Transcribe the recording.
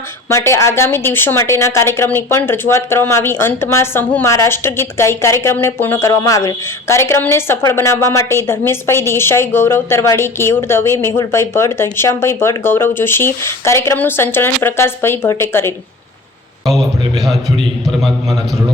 માટે આગામી દિવસો માટેના કાર્યક્રમની પણ રજૂઆત કરવામાં આવી. અંતમાં સમૂહમાં રાષ્ટ્રગીત ગાઈ કાર્યક્રમને પૂર્ણ કરવામાં આવેલ. કાર્યક્રમને સફળ બનાવવા માટે ધર્મેશભાઈ દેસાઈ, ગૌરવ તરવાડી, કેયુર દવે, મેહુલભાઈ ભટ્ટ, ઘનશ્યામભાઈ ભટ્ટ, ગૌરવ જોશી. કાર્યક્રમનું સંચાલન પ્રકાશભાઈ ભટ્ટે કરેલ. આવો આપણે બે હાથ જોડી પરમાત્માના ચરણો.